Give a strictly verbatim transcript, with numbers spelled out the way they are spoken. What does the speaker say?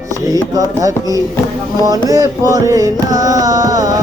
সেই কথা কি মনে পড়ে না?